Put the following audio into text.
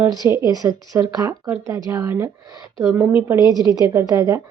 છે એ સરખા કરતા જવાના. તો મમ્મી પણ એ જ રીતે કરતા હતા.